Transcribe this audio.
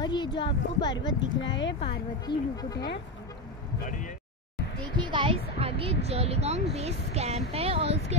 और ये जो आपको पर्वत दिख रहा है पार्वती मुकुट है। देखिए गाइस, आगे जौलीग्रांट बेस कैंप है और उसके